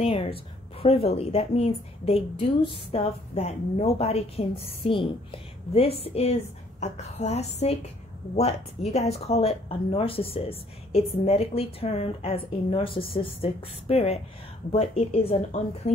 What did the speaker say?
Snares privily. That means they do stuff that nobody can see. This is a classic, what you guys call it, a narcissist. It's medically termed as a narcissistic spirit, but it is an unclean.